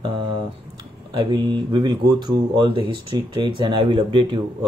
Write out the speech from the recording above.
We will go through all the history trades and I will update you.